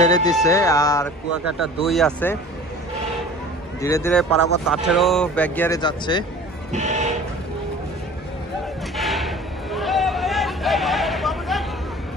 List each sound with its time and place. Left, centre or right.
0.1 s speech: centre
3.8 s speech: centre
6.7 s speech: right
8.9 s a sound: centre